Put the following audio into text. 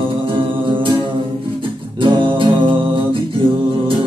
Love you.